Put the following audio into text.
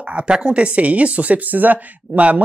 Para acontecer isso, você precisa